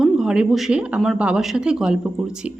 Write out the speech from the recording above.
ঘরে বসে আমার বাবার সাথে গল্প করছি।